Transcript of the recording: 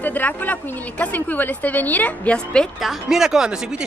Dracula, quindi nel caso in cui voleste venire, vi aspetta. Mi raccomando, seguite.